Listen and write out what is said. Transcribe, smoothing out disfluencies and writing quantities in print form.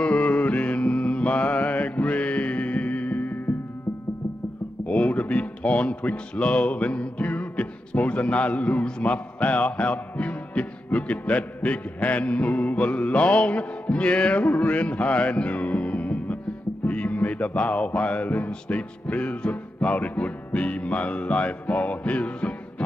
In my grave. Oh, to be torn twixt love and duty, supposing I lose my fair-haired beauty. Look at that big hand move along, nearing high noon. He made a vow while in state's prison, vowed it would be my life or his.